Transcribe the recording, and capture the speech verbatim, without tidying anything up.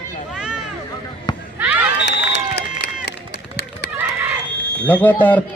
लगातार।